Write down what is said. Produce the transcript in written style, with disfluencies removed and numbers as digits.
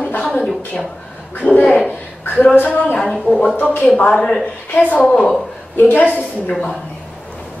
하면 욕해요. 근데 그럴 상황이 아니고 어떻게 말을 해서 얘기할 수 있으면 욕 안 해요.